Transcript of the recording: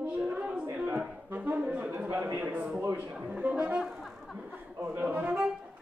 Shit, everyone stand back. There's about to be an explosion. Oh no.